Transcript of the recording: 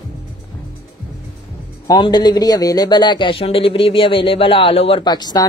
Home delivery available है, cash on delivery भी available है ऑल ओवर पाकिस्तान।